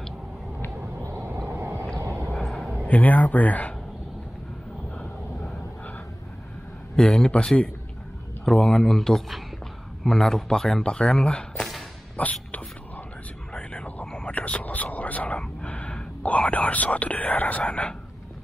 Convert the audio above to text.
Ini apa ya? Ya ini pasti ruangan untuk menaruh pakaian-pakaian lah. Astagfirullahaladzim, la ilaha illallah Muhammad Rasulullah sallallahu alaihi wasallam. Gua nggak dengar sesuatu dari arah sana.